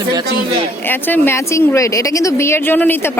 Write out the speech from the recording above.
Matching red. আচ্ছা, matching red, এটা কিন্তু বিয়ের জন্য নিতে।